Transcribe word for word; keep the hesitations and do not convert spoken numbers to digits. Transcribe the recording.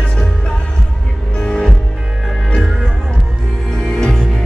About you after all these years.